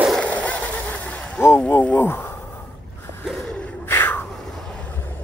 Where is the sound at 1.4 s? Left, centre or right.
Left.